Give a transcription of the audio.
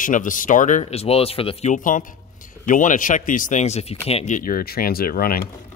Of the starter as well as for the fuel pump. You'll want to check these things if you can't get your Transit running.